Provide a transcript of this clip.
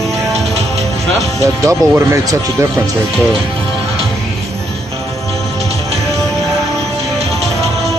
Huh? That double would have made such a difference right there.